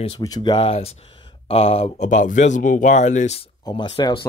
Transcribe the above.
With you guys about Visible Wireless on my Samsung.